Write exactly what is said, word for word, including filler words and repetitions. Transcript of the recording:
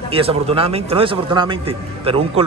Y desafortunadamente, no desafortunadamente, pero un